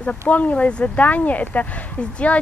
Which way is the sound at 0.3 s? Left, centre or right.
Left.